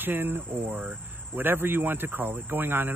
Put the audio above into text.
Or whatever you want to call it, going on in